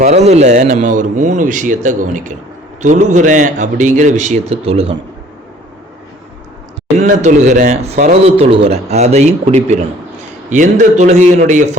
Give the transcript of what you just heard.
ஃபரதுல நம்ம ஒரு 3 விஷயத்தை கவனிக்கணும். தொழுகிறேன் அப்படிங்கிற விஷயத்தை தொழுகணும். என்ன தொழுகிறேன்? ஃபரது தொழுகிறேன், அதையும் குறிப்பிடணும். எந்த தொழுகையினுடைய